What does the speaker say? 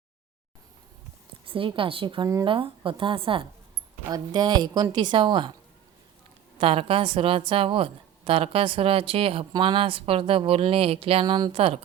श्री काशीखंड कथासार, अध्याय 29वा. तारकासुराचा वध. तारकासुराचे अपमानास्पद बोलणे ऐकल्यानंतर.